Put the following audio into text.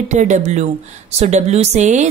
Letter W. So W says.